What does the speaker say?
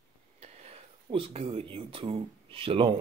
What's good, YouTube? Shalom.